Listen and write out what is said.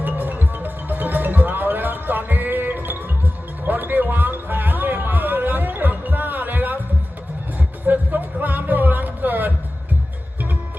เอาเลยครับตอนนี้ คนที่วางแผนนี่มาแล้วครับนำหน้าเลยครับ ศึกสงครามที่กำลังเกิด